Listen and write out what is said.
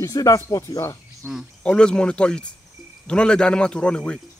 You see that spot you are? Always monitor it. Do not let the animal to run away.